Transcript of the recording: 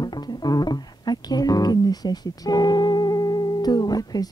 À quelque nécessité de.